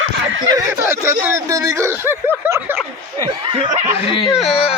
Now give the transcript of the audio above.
છત્રી જ નથી ખુલતી. અરે.